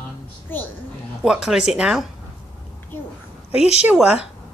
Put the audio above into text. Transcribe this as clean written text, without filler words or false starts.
Green. What colour is it now? Blue. Are you sure?